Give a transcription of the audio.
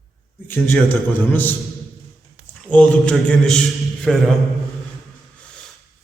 İkinci yatak odamız. Oldukça geniş, ferah.